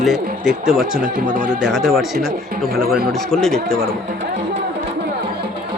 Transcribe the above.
দেখতে পাচ্ছ না কিংবা তোমাদের দেখাতে পারছি না, একটু ভালো করে নোটিস করলেই দেখতে পারবো।